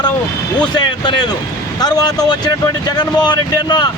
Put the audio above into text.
ఊసే ఎత్తలేదు. తర్వాత వచ్చినటువంటి జగన్మోహన్ రెడ్డి అన్న.